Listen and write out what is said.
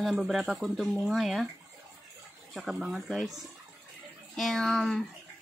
Dengan beberapa kuntum bunga ya. Cakep banget, guys. And